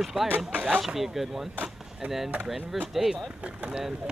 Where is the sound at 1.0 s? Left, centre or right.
Centre.